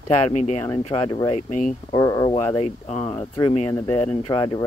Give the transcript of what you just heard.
tied me down and tried to rape me, or why they threw me in the bed and tried to